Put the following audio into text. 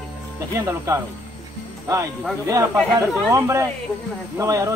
Defiéndalo, Caro. Ay, si deja pasar ese hombre, no vaya a.